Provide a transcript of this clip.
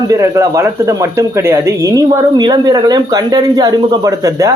வீரர்களை வளர்த்தது மட்டும் கிடையாது, இனி வரும் இளம் வீரர்களையும் கண்டறிஞ்சு அறிமுகப்படுத்துறத.